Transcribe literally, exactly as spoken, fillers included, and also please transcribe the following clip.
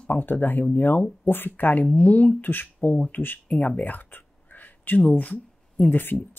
Pauta da reunião ou ficarem muitos pontos em aberto? De novo, indefinido.